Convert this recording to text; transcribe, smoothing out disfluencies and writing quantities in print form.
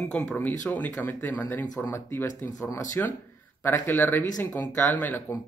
Compromiso, únicamente de manera informativa esta información, para que la revisen con calma y la